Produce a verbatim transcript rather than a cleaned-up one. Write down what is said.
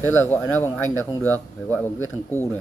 Thế là gọi nó bằng anh là không được, phải gọi bằng cái thằng cu này.